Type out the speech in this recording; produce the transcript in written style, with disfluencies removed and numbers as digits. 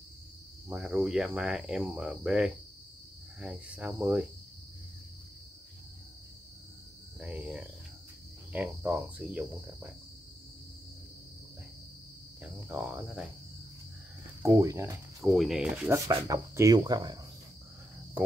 Maruyama MB 260 này an toàn sử dụng các bạn. Đây, chẳng cỏ nó đây, cùi nó đây, cùi này rất là độc chiêu các bạn.